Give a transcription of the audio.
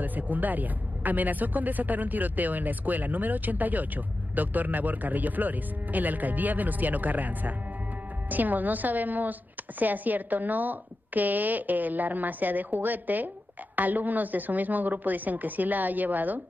De secundaria, amenazó con desatar un tiroteo en la escuela número 88, Dr. Nabor Carrillo Flores, en la alcaldía Venustiano Carranza. Decimos, no sabemos sea cierto o no que el arma sea de juguete. Alumnos de su mismo grupo dicen que sí la ha llevado.